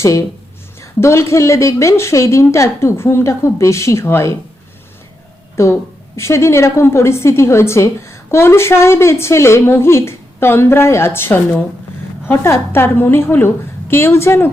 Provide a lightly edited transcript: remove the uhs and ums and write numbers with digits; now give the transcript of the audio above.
দোল খেললে দেখবেন সেই দিনটা একটু ঘুমটা খুব বেশি হয়। তো সেদিন এরকম পরিস্থিতি হয়েছে। কোন সাহেবের ছেলে মোহিত তন্দ্রায় আচ্ছন্ন। হঠাৎ তার মনে হলো কেউ যেন